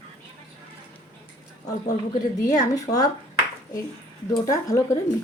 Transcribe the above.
অল্প অল্প করে দিয়ে আমি সব এই ডোটা ভালো করে।